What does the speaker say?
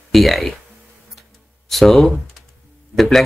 EI. So, deflection.